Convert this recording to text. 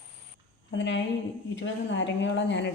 അതിനായി 20 നാരങ്ങയോളം ഞാൻ.